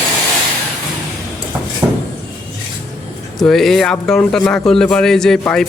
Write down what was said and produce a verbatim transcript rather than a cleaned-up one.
তো এই আপ ডাউনটা না করলে পারে এই যে পাইপ।